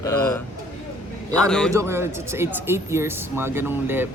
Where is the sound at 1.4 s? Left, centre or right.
Centre.